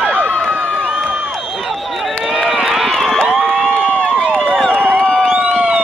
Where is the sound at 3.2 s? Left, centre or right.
Right.